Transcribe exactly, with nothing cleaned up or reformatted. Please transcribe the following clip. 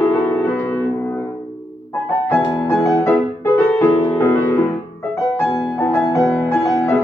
(no speech)